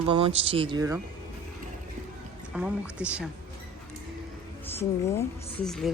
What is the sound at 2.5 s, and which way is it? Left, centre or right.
Speech, centre.